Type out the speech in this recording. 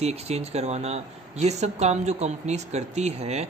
Exchange करवाना, ये सब काम जो कंपनीज करती है।